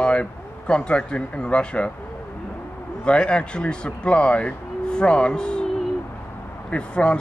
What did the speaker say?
My contact in Russia, they actually supply France if France.